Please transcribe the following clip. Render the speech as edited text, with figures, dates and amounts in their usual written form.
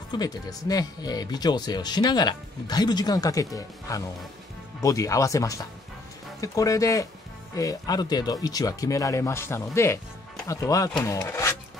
含めてですね、微調整をしながら、だいぶ時間かけて、ボディ合わせました。で、これで、ある程度位置は決められましたので、あとはこの